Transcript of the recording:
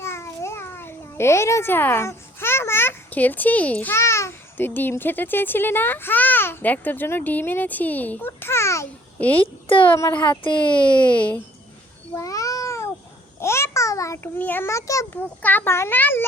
এই রোজা। হ্যাঁ মা। খেলছিস? হ্যাঁ। তুই ডিম খেতে চেয়েছিলি না? হ্যাঁ। দেখ, তোর জন্য ডিম এনেছি। কোথায়? এই তো আমার হাতে। ওয়াও, এ বাবা, তুমি আমাকে বোকা বানালে।